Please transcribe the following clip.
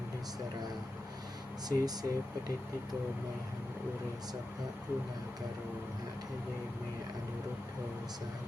munissarā. Sīse patiṭṭhito mayhaṃ ure sabbaguṇākaro. Hadaye me Anuruddho